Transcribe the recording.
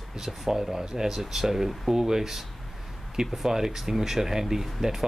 Is a fire hazard, so always keep a fire extinguisher handy. That fire